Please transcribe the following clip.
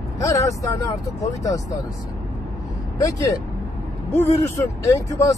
Her hastane artık Covid hastanesi. Peki bu virüsün enkübasyon